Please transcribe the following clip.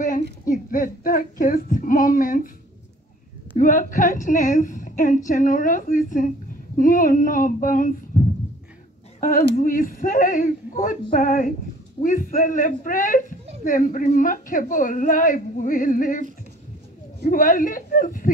In the darkest moments. Your kindness and generosity knew no bounds. As we say goodbye, we celebrate the remarkable life we lived. Your legacy.